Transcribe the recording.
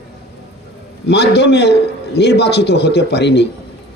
মাধ্যমে নির্বাচিত হতে পারিনি।